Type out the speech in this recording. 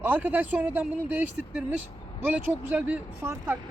Arkadaş sonradan bunu değiştirmiş. Böyle çok güzel bir far taktı.